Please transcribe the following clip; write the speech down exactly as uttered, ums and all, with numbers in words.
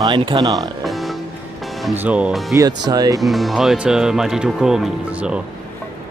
Mein Kanal. So, wir zeigen heute mal die Dokomi. So.